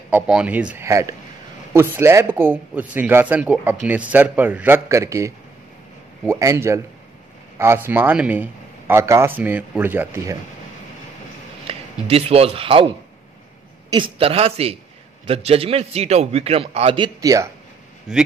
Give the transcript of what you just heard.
Upon his head. उस slab को, उस सिंहासन को अपने सर पर रख करके वो एंजल आसमान में, आकाश में उड़ जाती है। This was how, इस तरह से, the judgment seat of Vikramaditya.